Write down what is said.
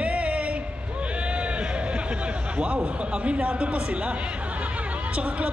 Hey! Wow, aminado pa sila. Tsaka club.